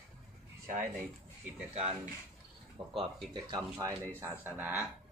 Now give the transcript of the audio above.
ใช้ในกิจการ ประกอบกิจกรรมภายในศาสนา